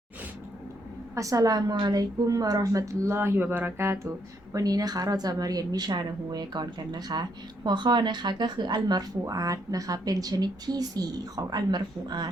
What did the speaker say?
อัสสลามุอะลัยกุมวะเราะห์มะตุลลอฮิวะบะเราะกาตุฮ์วันนี้นะคะเราจะมาเรียนวิชานะฮูไวยากรณ์กันนะคะ หัวข้อนะคะก็คืออัลมัรฟูอาตนะคะเป็นชนิดที่ 4 ของอัลมัรฟูอาต